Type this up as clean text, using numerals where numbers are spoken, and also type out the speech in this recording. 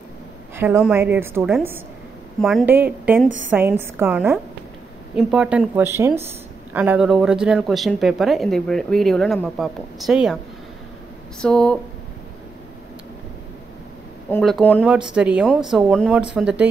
Hello my dear students, Monday 10th சயின்ஸ்க்கான important questions and அதோட original question பேப்பரை இந்த வீடியோவில் நம்ம பார்ப்போம், சரியா? ஸோ உங்களுக்கு ஒன் வேர்ட்ஸ் தெரியும். So one words வந்துட்டு